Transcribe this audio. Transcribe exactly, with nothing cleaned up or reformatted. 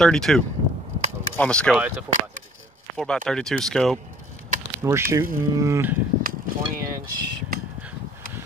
thirty-two on the scope. Oh, it's a four by thirty-two. four by thirty-two scope. And we're shooting twenty inch.